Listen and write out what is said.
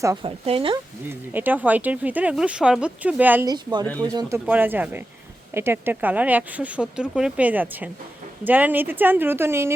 Offer, তাই না? জি। এটা হোয়াইটের ভিতরে, এগুলো সর্বোচ্চ 42 বডি পর্যন্ত পরা যাবে। এটা একটা কালার, 170 করে পেয়ে যাচ্ছেন। যারা নিতে চান দ্রুত নিয়ে।